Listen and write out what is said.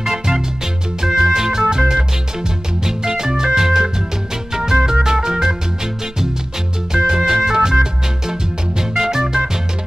(no speech)